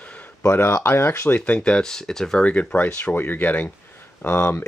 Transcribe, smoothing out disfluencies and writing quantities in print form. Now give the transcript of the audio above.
But I actually think it's a very good price for what you're getting.